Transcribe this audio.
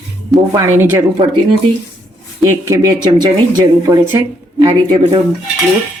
બહુ પાણીની જરૂર પડતી નથી, 1 કે 2 ચમચાની જ જરૂર પડે છે. આ રીતે બધો લોટ.